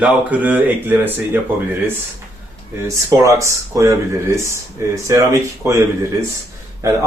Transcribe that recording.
Lav kırığı eklemesi yapabiliriz. Sporaks koyabiliriz. Seramik koyabiliriz. Yani